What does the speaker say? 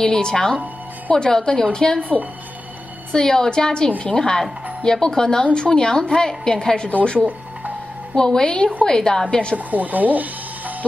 力强，或者更有天赋。自幼家境贫寒，也不可能出娘胎便开始读书。我唯一会的便是苦读。